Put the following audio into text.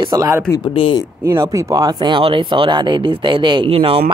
It's a lot of people that, you know, people are saying, oh, they sold out, they this, they that. You know,